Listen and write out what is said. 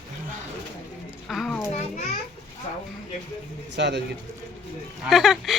साधं घेतो.